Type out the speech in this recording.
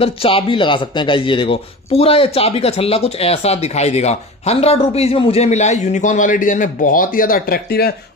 चाबी लगा सकते हैं गाइस। ये देखो पूरा ये चाबी का छल्ला कुछ ऐसा दिखाई देगा। 100 रुपीज में मुझे मिला है यूनिकॉर्न वाले डिजाइन में, बहुत ही ज्यादा अट्रैक्टिव है।